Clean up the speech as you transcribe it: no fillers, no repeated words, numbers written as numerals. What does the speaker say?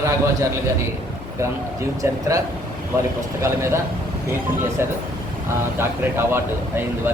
రాఘవాచార్యులు గారి జీవిత చరిత్ర, వారి పుస్తకాల మీద పిహెచ్డి చేశారు. డాక్టరేట్ అవార్డు అయింది.